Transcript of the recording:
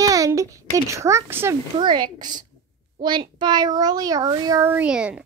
And the trucks of bricks went by Roliarien.